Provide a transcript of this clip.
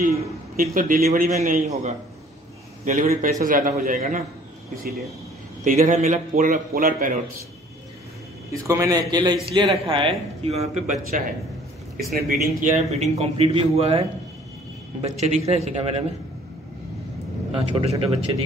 फिर तो डिलीवरी में नहीं होगा, डिलीवरी पैसा ज़्यादा हो जाएगा ना, इसीलिए। तो इधर है मेरा पोलर पैरोट्स। इसको मैंने अकेला इसलिए रखा है कि वहाँ पे बच्चा है, इसने ब्रीडिंग किया है, ब्रीडिंग कंप्लीट भी हुआ है। बच्चे दिख रहे हैं इसे कैमरे में, हाँ छोटे छोटे बच्चे दिख।